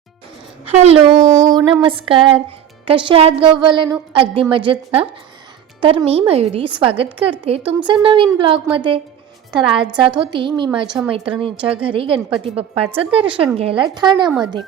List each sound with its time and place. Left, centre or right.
0.7 s a woman's voice: right
10.2 s a woman's voice: centre
14.3 s a woman's voice: centre